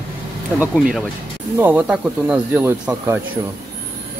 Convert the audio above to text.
Вакуумировать. Ну, а вот так вот у нас делают фокаччо.